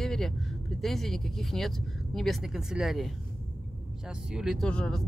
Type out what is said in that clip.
Севере претензий никаких нет к небесной канцелярии. Сейчас с Юлей тоже.